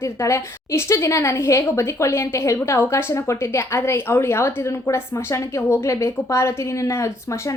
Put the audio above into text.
ಇರ್ತಾಳೆ. ಇಷ್ಟು ದಿನ ನಾನು ಹೇಗೋ ಬದುಕೊಳ್ಳಿ ಅಂತ ಹೇಳ್ಬಿಟ್ಟು ಅವಕಾಶನ ಕೊಟ್ಟಿದ್ದೆ, ಆದರೆ ಅವಳು ಯಾವತ್ತಿದ್ರೂ ಕೂಡ ಸ್ಮಶಾನಕ್ಕೆ ಹೋಗಲೇಬೇಕು. ಪಾರ್ವತಿ, ನಿನ್ನ ಸ್ಮಶಾನ.